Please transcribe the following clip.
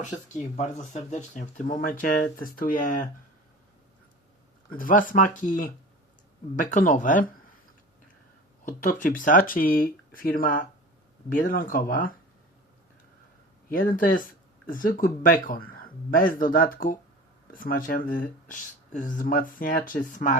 Wszystkich bardzo serdecznie. W tym momencie testuję dwa smaki bekonowe od Top Chipsa, czyli firma Biedronkowa. Jeden to jest zwykły bekon, bez dodatku wzmacniaczy smaku.